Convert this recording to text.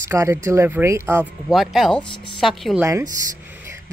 Got a delivery of what else? Succulents.